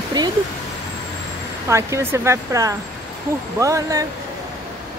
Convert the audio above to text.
Comprido. Aqui você vai para Urbana.